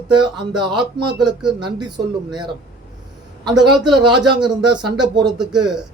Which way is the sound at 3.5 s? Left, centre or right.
Centre.